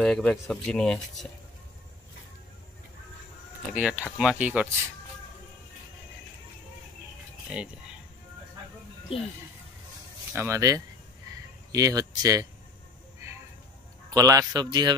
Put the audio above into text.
এক ব্যাগ সবজি নিয়ে এসছে। এদিকে ঠাকুমা কি করছে? এই যে আমাদের ইয়ে হচ্ছে কলার সবজি হবে।